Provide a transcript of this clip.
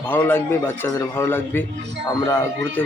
ভালো লাগবে, বাচ্চাদের ভালো লাগবে। আমরা ঘুরতে।